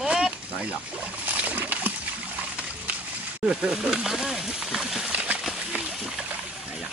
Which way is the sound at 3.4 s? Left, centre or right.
Centre.